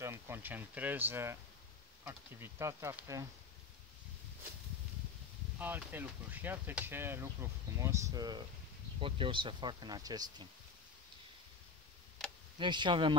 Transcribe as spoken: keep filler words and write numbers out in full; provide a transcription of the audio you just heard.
Îmi concentrez activitatea pe alte lucruri. Și iată ce lucru frumos pot eu să fac în acest timp. Deci ce avem?